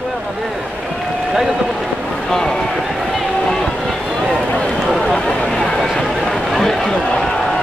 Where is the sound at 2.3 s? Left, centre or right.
Centre.